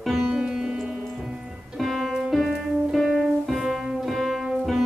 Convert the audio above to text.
(no speech)